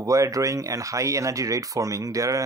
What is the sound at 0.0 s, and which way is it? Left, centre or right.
Speech, right.